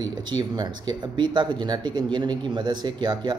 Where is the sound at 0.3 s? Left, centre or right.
Right.